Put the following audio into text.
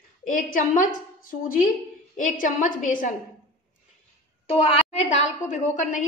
1 चम्मच सूजी, 1 चम्मच बेसन। तो आज मैं दाल को भिगोकर नहीं।